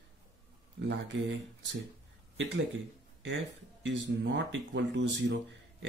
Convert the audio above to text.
લાગે છે. એટલે કે f is not equal to 0.